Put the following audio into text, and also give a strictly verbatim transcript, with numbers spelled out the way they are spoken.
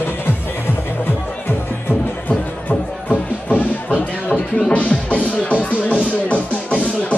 I'm down with the crew. This is from the old school, new school. This is from the